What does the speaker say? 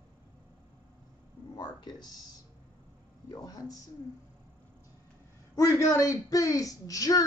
Marcus Johansson. We've got a base jersey.